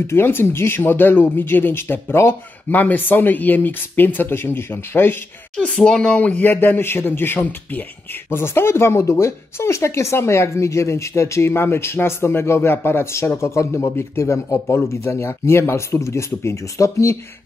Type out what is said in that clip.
Debiutującym dziś modelu Mi 9T Pro mamy Sony IMX 586 przysłoną 1,75. Pozostałe dwa moduły są już takie same jak w Mi 9T, czyli mamy 13-megowy aparat z szerokokątnym obiektywem o polu widzenia niemal 125 stopni.